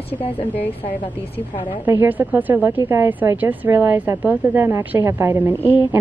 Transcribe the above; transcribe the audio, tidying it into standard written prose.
You guys, I'm very excited about these two products. But here's a closer look, you guys. So I just realized that both of them actually have vitamin E, and